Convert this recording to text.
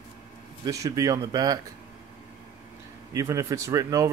This should be on the back. Even if it's written over.